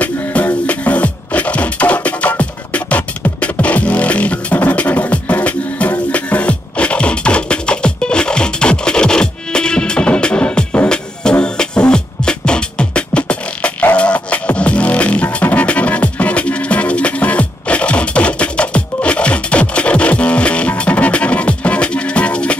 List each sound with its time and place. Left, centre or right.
0.0 s music: left